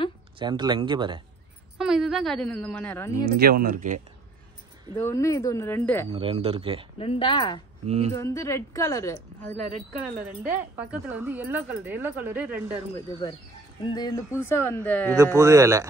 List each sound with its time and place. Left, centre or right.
0.4 s speech: centre
1.8 s a woman's voice: centre
3.3 s speech: right
4.9 s speech: centre
6.1 s speech: centre
7.0 s speech: left
7.8 s a sound: right
8.2 s speech: centre
10.2 s speech: centre
13.8 s speech: centre
15.3 s speech: centre